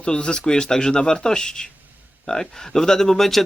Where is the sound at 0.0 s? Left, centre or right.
Left.